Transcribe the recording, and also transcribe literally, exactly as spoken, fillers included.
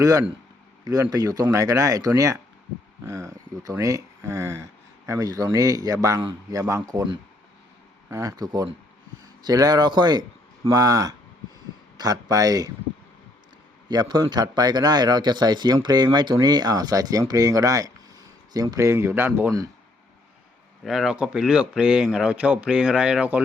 เลื่อนเลื่อนไปอยู่ตรงไหนก็ได้ตัวเนี้ย ออยู่ตรงนี้อ่าให้มาอยู่ตรงนี้ อย่าบัง อย่าบังคน นะทุกคน เสร็จแล้วเราค่อยมา ถัดไป อย่าเพิ่งถัดไปก็ได้ เราจะใส่เสียงเพลงไหมตรงนี้อ่าใส่เสียงเพลงก็ได้ เสียงเพลงอยู่ด้านบน แล้วเราก็ไปเลือกเพลง เราชอบเพลงอะไรเราก็